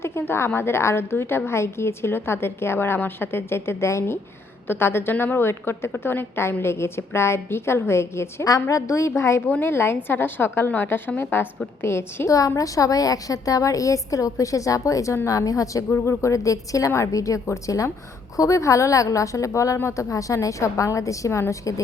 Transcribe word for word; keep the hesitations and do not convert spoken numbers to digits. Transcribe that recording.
কিন্তু আমাদের আরও দুইটা ভাই গিয়েছিল, তাদেরকে আবার আমার সাথে যেতে দেয়নি। তো তাদের জন্য আমার ওয়েট করতে করতে অনেক টাইম লেগেছে, প্রায় বিকাল হয়ে গিয়েছে। আমরা দুই ভাই বোনে লাইন ছাড়া সকাল নয়টার সময় পাসপোর্ট পেয়েছি। তো আমরা সবাই একসাথে আবার ইএসকের অফিসে যাব, এজন্য আমি হচ্ছে গুড়গুড় করে দেখছিলাম আর ভিডিও করছিলাম। খুবই ভালো লাগলো, আসলে বলার মতো ভাষা নেই সব বাংলাদেশি মানুষকে।